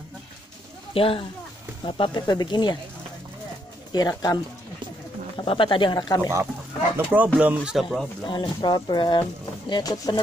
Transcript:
Ya, nggak apa-apa kayak begini ya. Direkam. Nggak apa-apa tadi yang rekam ya. Apa-apa. No problem, it's no problem. No problem. Ya, tuh.